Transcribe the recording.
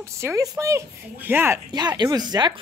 Seriously? Yeah, it was that.